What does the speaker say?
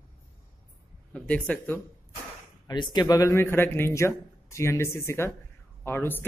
आप देख सकते हो। और इसके बगल में खड़ा एक निंजा 300 सीसी का, और उसके।